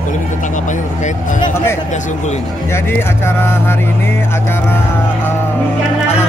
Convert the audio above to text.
Boleh minta tanggapannya terkait Jasi Unggul ini. Jadi acara hari ini acara halal.